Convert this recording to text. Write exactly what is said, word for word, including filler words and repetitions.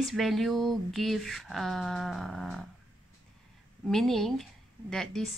This value give uh, meaning that this.